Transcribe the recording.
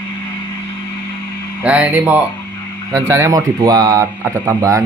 Nah, ini mau rencananya mau dibuat ada tambahan.